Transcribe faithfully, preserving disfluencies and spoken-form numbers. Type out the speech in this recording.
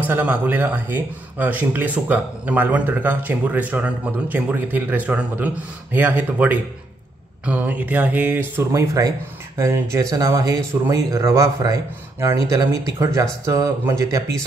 मसाला मागवलेला आहे शिंपले सुका मालवण तडका चेंबूर रेस्टॉरंटमधून, चेंबूर येथील रेस्टॉरंटमधून. हे आहेत वडे. इथे आहे सुरमई फ्राय, ज्याचं नाव आहे सुरमई रवा फ्राय आणि त्याला मी तिखट जास्त म्हणजे त्या पीस.